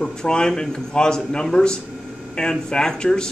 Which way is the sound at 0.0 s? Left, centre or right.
Centre.